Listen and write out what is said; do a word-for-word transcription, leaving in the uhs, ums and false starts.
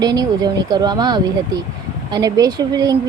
ડેની ઉજવણી કરવામાં આવી હતી અને બેસ્ટ ફીડિંગ.